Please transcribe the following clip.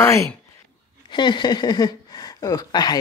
9. Oh, I.